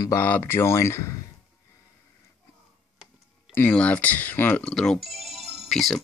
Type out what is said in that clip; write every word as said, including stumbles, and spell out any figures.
Bob join. And he left. What a little piece of.